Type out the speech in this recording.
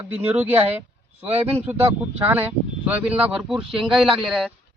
अगदी निरोगी आहे. सोयाबीनसुद्धा खूप छान आहे. सोयाबीनला भरपूर शेंगाही लागलेल्या आहेत.